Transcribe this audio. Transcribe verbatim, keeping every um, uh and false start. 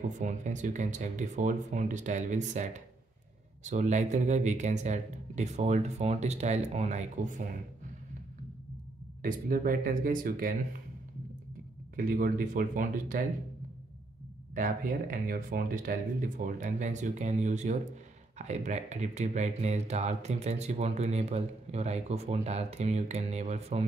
Phone, friends, you can check default font style will set. So like that guys, we can set default font style on iQOO phone. Display brightness guys, you can click on default font style, tap here and your font style will default. And friends, you can use your high bright adaptive brightness, dark theme. Friends, you want to enable your iQOO phone dark theme, you can enable from.